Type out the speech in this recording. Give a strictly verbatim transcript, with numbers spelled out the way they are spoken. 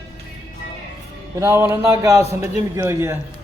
പിന്നെ അതുപോലെ നഗാസിന്റെ ജിമിക്ക് നോക്കിയേ.